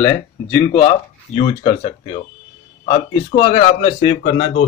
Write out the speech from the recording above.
हैं जिनको आप यूज कर सकते हो। अब इसको अगर आपने सेव करना है दोस्तों।